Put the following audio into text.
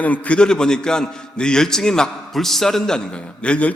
그들을 보니까 내 열정이 막 불사른다는 거예요. 내